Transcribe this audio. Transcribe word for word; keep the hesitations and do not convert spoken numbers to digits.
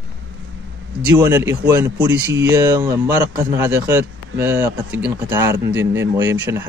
ديوان الاخوان بوليسيه ما رقتنا غادا خير ما قد تقن قد عارض ندير. المهم شنو.